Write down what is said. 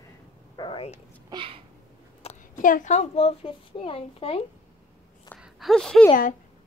Right. See, I can't bother to see anything. I see it.